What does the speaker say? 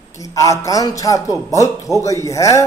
कि आकांक्षा तो बहुत हो गई है।